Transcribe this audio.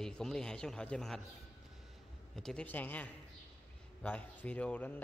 Thì cũng liên hệ số điện thoại trên màn hình trực tiếp sang ha. Rồi video đến.